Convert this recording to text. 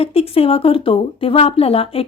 वैयक्तिक सेवा करतो तेव्हा आपल्याला एक.